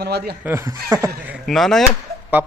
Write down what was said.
बनवा दिया। ना ना यार।